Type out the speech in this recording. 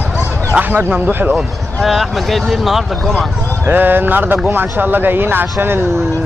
أحمد ممدوح القاضي. أحمد جاي ليه النهارده الجمعة؟ النهارده الجمعة ان شاء الله جايين عشان.